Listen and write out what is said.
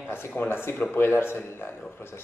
Así como en la cipro puede darse la levofloxacina.